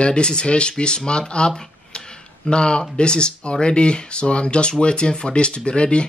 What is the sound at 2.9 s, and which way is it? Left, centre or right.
Speech, left.